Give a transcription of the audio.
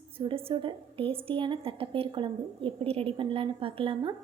சுட சுட டேஸ்டியான தட்டைப்பயிர் குழம்பு எப்படி ரெடி பண்ணலான்னு பார்க்கலாமா?